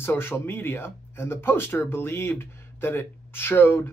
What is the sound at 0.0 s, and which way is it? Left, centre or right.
Speech, left.